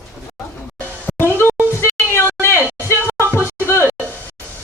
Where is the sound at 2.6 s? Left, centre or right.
Right.